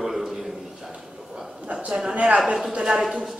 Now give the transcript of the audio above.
Volevo dire Miliciani, tutto qua. No, cioè non era per tutelare tutti.